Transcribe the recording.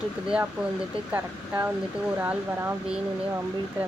இருக்குது. அப்போ வந்துட்டு கரெக்டாக வந்துட்டு ஒரு ஆள் வரான், வேணும்னே வம்பிழுக்கிற.